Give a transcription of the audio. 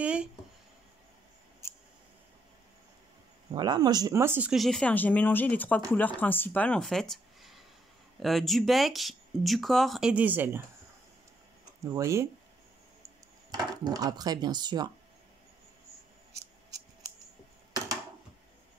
Voilà, moi c'est ce que j'ai fait, hein. J'ai mélangé les trois couleurs principales en fait. Du bec, du corps et des ailes. Vous voyez? Bon, après, bien sûr.